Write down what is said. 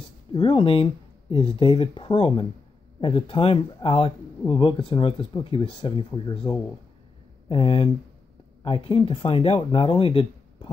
His real name is David Perlman. At the time Alec Wilkinson wrote this book, he was 74 years old. And I came to find out not only did